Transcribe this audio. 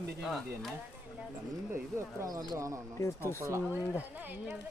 ഇത് തന്നെ. ഇത് എത്ര നല്ലതാണോ? Tirthu.